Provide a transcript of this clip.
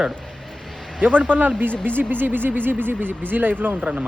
ఎవరి పనులు వాళ్ళు busy busy busy busy busy busy busy busy లైఫ్లో ఉంటారు.